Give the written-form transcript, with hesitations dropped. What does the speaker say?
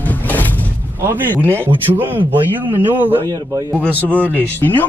Abi bu ne? Uçurum mu? Bayır mı? Ne oldu? Bayır bayır. Burası böyle işte. İniyor.